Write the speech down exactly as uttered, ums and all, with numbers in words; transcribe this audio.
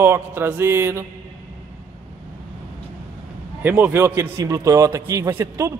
Traseiro. Removeu aquele símbolo Toyota aqui, vai ser tudo.